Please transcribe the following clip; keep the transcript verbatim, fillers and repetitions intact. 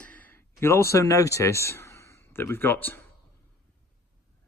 You'll also notice that we've got